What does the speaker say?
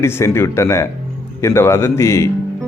சென்று விட்டன என்ற வதந்தியை.